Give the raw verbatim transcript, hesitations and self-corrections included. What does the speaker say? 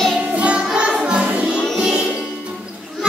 Illik.